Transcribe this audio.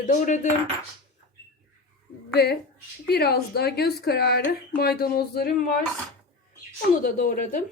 Doğradım. Ve biraz da göz kararı maydanozlarım var. Onu da doğradım.